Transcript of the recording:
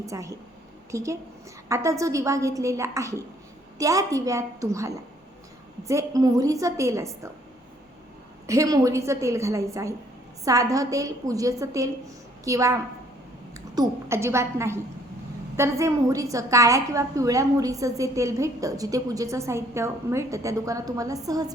आहे. ठीक आहे. आता जो दिवा घेतलेला आहे त्या दिव्यात तुम्हाला जे मोहरीचं तेल असतं हे मोहरीचं तेल घालायचं आहे. साधं तेल, पूजेचं तेल किंवा तूप अजिबात नाही. तर जे मोहरीचं काळ्या किंवा पिवळ्या मोहरीचं जे तेल भेटतं, जिथे पूजेचं साहित्य मिळतं त्या दुकानात तुम्हाला सहज.